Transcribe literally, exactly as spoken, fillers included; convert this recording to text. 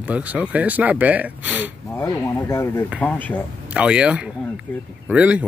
Bucks. Okay, it's not bad. So my other one, I got it at a pawn shop. Oh, yeah? For a hundred fifty. Really?